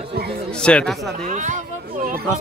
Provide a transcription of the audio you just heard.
Certo. Graças a Deus. No próximo.